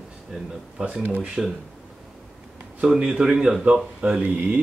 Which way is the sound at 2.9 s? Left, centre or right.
Centre.